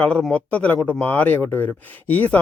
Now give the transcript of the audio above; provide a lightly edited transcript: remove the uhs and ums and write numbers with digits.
Colour മൊത്തത്തിൽ അങ്ങോട്ട് മാറി അങ്ങോട്ട് വരും. ഈ